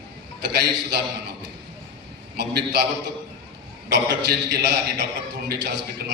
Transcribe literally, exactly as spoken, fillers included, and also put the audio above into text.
तर काही सुधारणा नव्हती. मग मी ताबडतोब डॉक्टर चेंज केला आणि डॉक्टर धोंडेच्या हॉस्पिटलमध्ये.